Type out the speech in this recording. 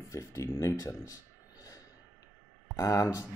50 newtons. And